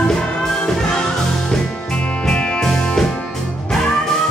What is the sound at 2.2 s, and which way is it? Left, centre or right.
Music, centre.